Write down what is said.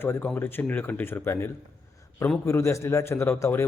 राष्ट्रवादी काँग्रेसचे निळकंठेश्वर पॅनेल, प्रमुख विरोधी असलेल्या चंद्रराव तावरे.